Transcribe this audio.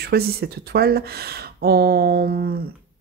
Choisi cette toile en...